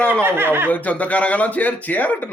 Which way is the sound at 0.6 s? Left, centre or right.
Left.